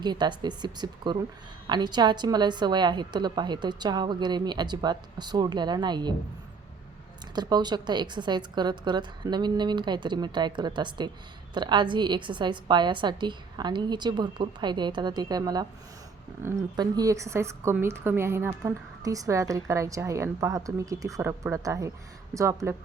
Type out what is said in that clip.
घेत असते SIP SIP करून. आणि चहाची मला सवय आहे, तलप आहे, तर चहा वगैरे मी अजिबात सोडलेला नाही आहे. तर पाहू शकता, एक्सरसाइज करत करत नवीन नवीन काहीतरी मी ट्राय करत असते. तर आज ही एक्सरसाइज पायासाठी आणि हिचे भरपूर फायदे आहेत. आता ते काय मला पण ही एक्सरसाइज कमीत कमी आहे ना आपण 30 वेळा तरी करायची आहे. आणि पहा तुम्ही किती फरक पडत आहे. जो आपल्या.